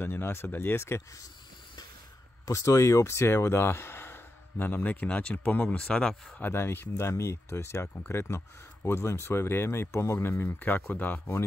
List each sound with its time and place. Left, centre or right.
0.0 s speech: left
2.4 s speech: left; by 6.4 s centre
6.4 s speech: left
6.9 s speech: left
10.6 s speech: left